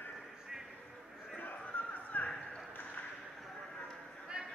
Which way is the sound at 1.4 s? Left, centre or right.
Left.